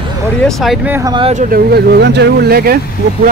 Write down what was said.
और ये साइड में हमारा जो रोगन चेरुवु लेक है वो पूरा।